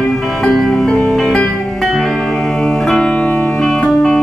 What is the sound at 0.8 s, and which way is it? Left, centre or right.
Music, centre.